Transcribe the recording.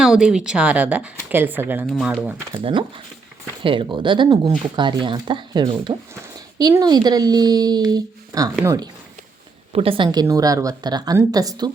ಯಾವುದೇ ವಿಚಾರದ ಕೆಲಸಗಳನ್ನು ಮಾಡುವಂಥದ್ದನ್ನು ಹೇಳ್ಬೋದು. ಅದನ್ನು ಗುಂಪು ಕಾರ್ಯ ಅಂತ ಹೇಳುವುದು. ಇನ್ನು ಇದರಲ್ಲಿ ನೋಡಿ, ಪುಟ ಸಂಖ್ಯೆ 160ರ ಅಂತಸ್ತು.